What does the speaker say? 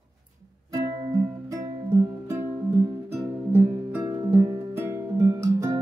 (no speech)